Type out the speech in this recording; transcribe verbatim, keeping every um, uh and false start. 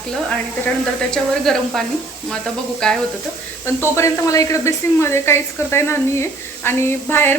टाकलं आणि त्याच्यानंतर त्याच्यावर गरम पाणी. मग आता बघू काय होतं तर. पण तोपर्यंत मला इकडे बेसिंगमध्ये काहीच करता येणार नाही आहे आणि बाहेर.